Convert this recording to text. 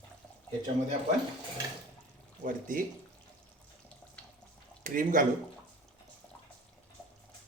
याच्यामध्ये आपण वरती क्रीम घालू.